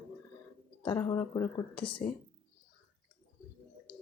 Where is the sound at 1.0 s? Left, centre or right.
Centre.